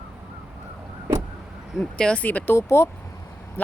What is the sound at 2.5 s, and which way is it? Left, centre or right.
Speech, left.